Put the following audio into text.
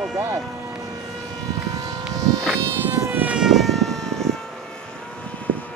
Guy.